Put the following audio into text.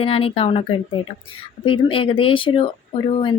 ഞാൻ ഈ ഗൗണൊക്കെ എടുത്തത് കേട്ടോ. അപ്പോൾ ഇതും ഏകദേശം ഒരു.